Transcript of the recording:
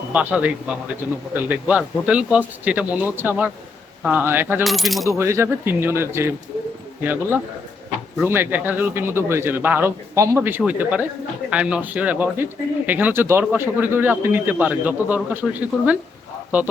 বাসা দেখবো, আমাদের জন্য হোটেল দেখবো। আর হোটেল কস্ট যেটা মনে হচ্ছে আমার 1000 রুপির মধ্যে হয়ে যাবে। তিনজনের যে ইয়াগুলো রুম 1000 রুপির মধ্যে হয়ে যাবে, বা আরও কম বা বেশি হইতে পারে, I am not sure about it. এখানে হচ্ছে দর কষাকষি করে আপনি নিতে পারেন, যত দর কষাকষি করবেন তত।